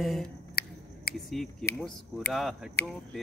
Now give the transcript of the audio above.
किसी की मुस्कुराहटों पे।